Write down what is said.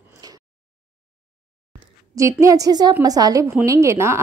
जितने अच्छे से आप मसाले भूनेंगे ना,